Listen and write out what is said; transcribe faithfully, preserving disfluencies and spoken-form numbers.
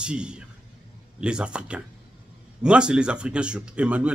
Les Africains. Moi, c'est les Africains surtout. Emmanuel.